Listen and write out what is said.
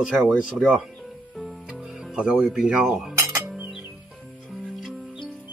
菜我也吃不掉，好在我有冰箱哦。